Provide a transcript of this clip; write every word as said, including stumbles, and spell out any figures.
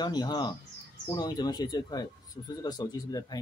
教你哈，布农语怎么学最快？叔叔这个手机是不是在拍？